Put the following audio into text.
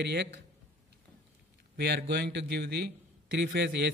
Variac, we are going to give the three-phase AC